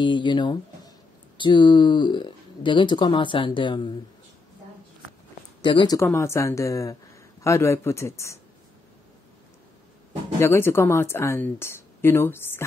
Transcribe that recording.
You know, they're going to come out and how do I put it? They're going to come out and, you know,